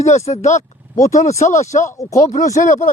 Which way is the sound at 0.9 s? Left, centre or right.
Left.